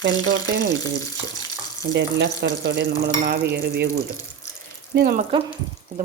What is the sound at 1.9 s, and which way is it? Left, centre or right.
Speech, right.